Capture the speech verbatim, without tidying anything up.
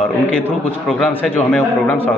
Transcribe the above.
और उनके थ्रू कुछ प्रोग्राम्स है जो हमें वो प्रोग्राम्स।